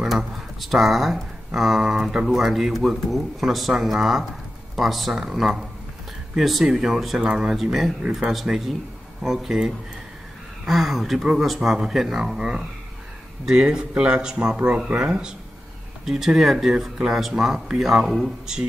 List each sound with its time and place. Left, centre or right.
0.0 s speech: centre